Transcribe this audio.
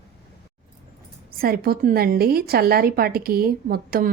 సరిపోతుందండి. చల్లారిపాటికి మొత్తం.